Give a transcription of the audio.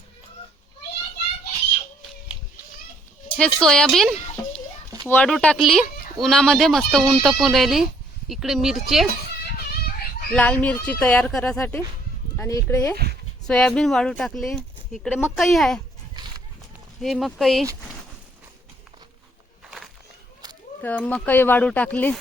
हे सोयाबीन वाळू टाकली उन्हामध्ये, मस्त ऊन तपून राहिली. इकडे मिरची, लाल मिरची तयार करायसाठी आणि इकडे हे सोयाबीन वाळू टाकली. इकडे मकई आहे, हे मकई, तर मकई वाळू टाकली.